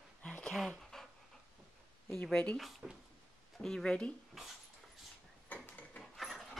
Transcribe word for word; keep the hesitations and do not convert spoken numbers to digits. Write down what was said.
Okay. Are you ready? Are you ready?